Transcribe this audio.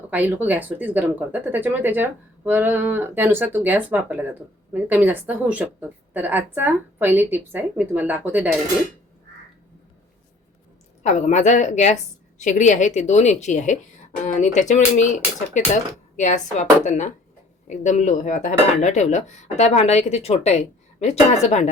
काही लोक गॅसवरतीच गरम करतात, तर त्याच्यामुळे त्याच्यावर त्यानुसार तो गॅस वापरला जातो, म्हणजे कमी जास्त होऊ शकतो. तर आजचा पहिली टिप्स आहे, मी तुम्हाला दाखवते डायरेक्टली. हा बघा, माझा गॅस शेगडी आहे ते 2 इंची आहे आणि त्याच्यामुळे मी शक्यतो गॅस वापरताना एकदम लो आहे. आता हा भांडं ठेवलं. आता हा भांडा हे किती छोटं आहे, म्हणजे चहाचं भांडं.